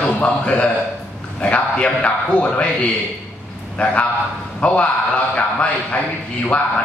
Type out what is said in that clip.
ลุ่มอำเภอนะครับเตรียมจับคู่กันไว้ดี นะครับเพราะว่าเราจะไม่ใช้วิธีว่า